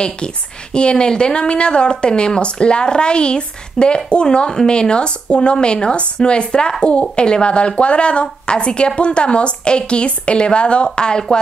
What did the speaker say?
X. Y en el denominador tenemos la raíz de 1 menos 1 menos nuestra u elevado al cuadrado. Así que apuntamos x elevado al cuadrado.